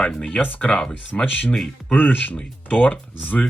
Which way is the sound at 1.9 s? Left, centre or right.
Left.